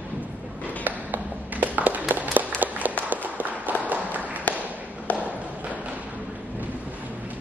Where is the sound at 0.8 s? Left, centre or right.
Right.